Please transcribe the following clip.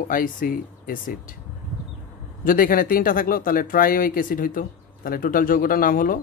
Acid. যদি এখানে তিনটা থাকলো তাহলে ট্রাইওইক অ্যাসিড হইতো। তাহলে টোটাল যৌগটার নাম হলো